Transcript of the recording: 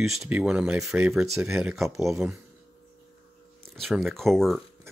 Used to be one of my favorites. I've had a couple of them. It's from the Coerver